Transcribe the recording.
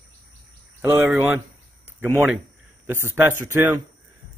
Hello, everyone. Good morning. This is Pastor Tim.